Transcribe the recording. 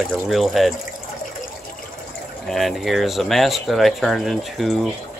Like a real head. And here's a mask that I turned into